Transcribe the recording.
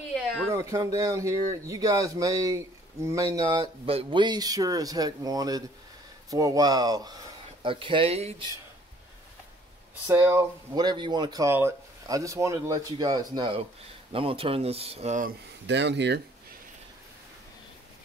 Yeah. We're going to come down here. You guys may not, but we sure as heck wanted for a while a cage, cell, whatever you want to call it. I just wanted to let you guys know. And I'm going to turn this down here.